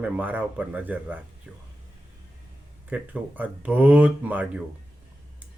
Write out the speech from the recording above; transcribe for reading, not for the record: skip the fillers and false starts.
મારા ઉપર નજર રાખજો. કેટલું અદ્ભુત માગ્યું.